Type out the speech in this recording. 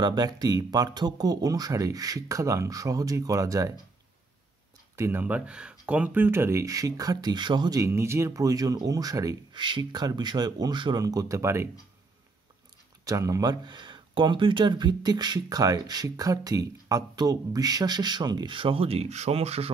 ব্যক্তি পার্থক্য অনুসারে শিক্ষাদান সহজেই করা যায়। 3 নম্বর, কম্পিউটারে শিক্ষার্থী সহজেই নিজের প্রয়োজন অনুসারে শিক্ষার বিষয় অনুশীলন করতে পারে। 4 নম্বর, কম্পিউটার ভিত্তিক শিক্ষায় শিক্ষার্থী আত্মবিশ্বাসের সঙ্গে সহজেই সমস্যা।